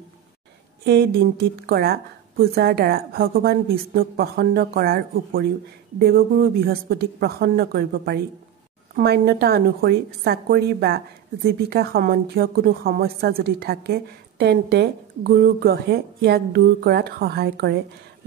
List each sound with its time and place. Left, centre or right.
0.8 s a woman's voice: right